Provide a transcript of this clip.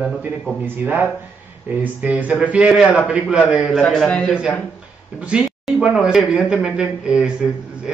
No tiene comicidad. Se refiere a la película de la Liga de la Justicia. Pues sí, bueno, es que evidentemente.